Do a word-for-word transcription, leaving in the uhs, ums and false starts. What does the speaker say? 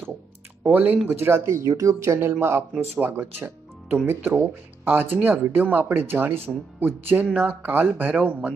All in Gujarati YouTube ચેનલમાં આપનું સ્વાગત છે. તો મિત્રો, આજની આ વિડીયોમાં આપણે જાણીશું ઉજ્જૈનના કાલભૈરવ.